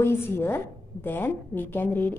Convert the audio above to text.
Is here, then we can read.